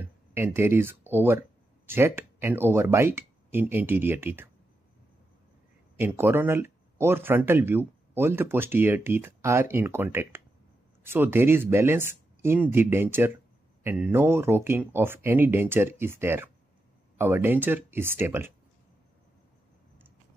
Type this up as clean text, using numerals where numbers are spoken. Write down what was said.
And there is overjet and overbite in anterior teeth. In coronal or frontal view, all the posterior teeth are in contact. So there is balance in the denture and no rocking of any denture is there. Our denture is stable.